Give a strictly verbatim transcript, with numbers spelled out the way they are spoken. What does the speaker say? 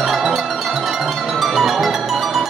(no speech)